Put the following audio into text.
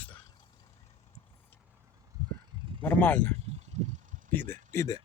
Нормально. Піде, піде.